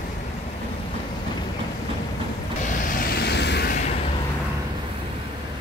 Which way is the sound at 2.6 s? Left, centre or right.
Left.